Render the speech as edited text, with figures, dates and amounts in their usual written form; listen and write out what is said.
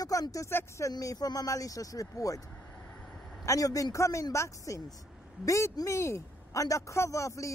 You come to section me from a malicious report. And you've been coming back since. Beat me under cover of leaving.